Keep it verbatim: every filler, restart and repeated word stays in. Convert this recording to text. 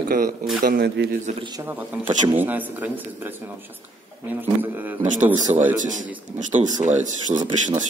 В данные двери запрещена, потому Почему? Что начинается граница избирательного участка. Мне нужно, На что вы ссылаетесь? На что вы ссылаетесь, что запрещена?